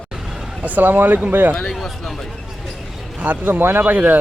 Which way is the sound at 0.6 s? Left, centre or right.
Right.